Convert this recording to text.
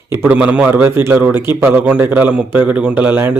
ఇప్పుడు మనము 60 ఫీట్ల రోడ్డుకి 11 ఎకరాల 31 గుంటల ల్యాండ్.